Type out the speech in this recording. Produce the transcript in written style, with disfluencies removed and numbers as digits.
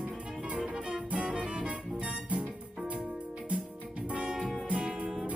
(no speech)